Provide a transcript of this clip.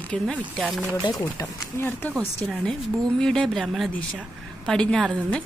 വിറ്റാമിനുകളുടെ കൂട്ടം. ഇനി അടുത്ത ക്വസ്റ്റ്യൻ ആണ്, ഭൂമിയുടെ ഭ്രമണദിശ പടിഞ്ഞാറ് നിന്ന്.